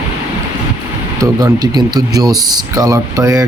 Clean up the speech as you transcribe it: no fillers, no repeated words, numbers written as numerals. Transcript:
তো গানটি কিন্তু জোস, কালারটা।